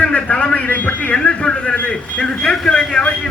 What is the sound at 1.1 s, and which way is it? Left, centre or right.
Speech, left.